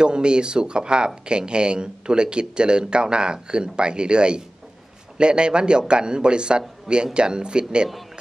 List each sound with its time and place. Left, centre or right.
0.0 s speech: right